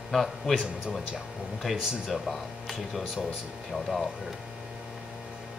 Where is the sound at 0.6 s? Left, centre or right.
Centre.